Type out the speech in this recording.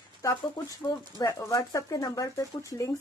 तो आपको कुछ वो व्हाट्सएप के नंबर पे कुछ लिंक्स।